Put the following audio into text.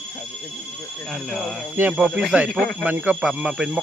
อ๋อเหรอ เนี่ยพอพี่ใส่ปุ๊บมันก็ปรับมาเป็น